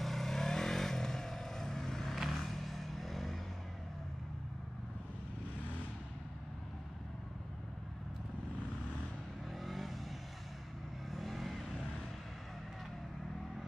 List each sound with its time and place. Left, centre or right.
0.0 s vehicle: centre
9.7 s vehicle: centre
11.1 s vehicle: centre